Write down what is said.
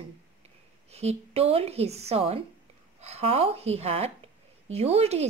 He told his son how he had used his